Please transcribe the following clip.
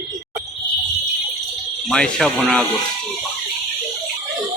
মাইশা ভুনা গোস্ত।